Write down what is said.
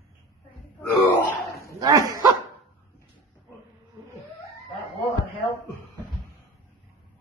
That water helped.